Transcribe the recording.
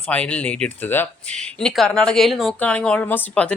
Final നേടിയെടുത്തത്. ഇനി കർണാടകയിൽ നോക്കുകയാണെങ്കിൽ ഓൾമോസ്റ്റ്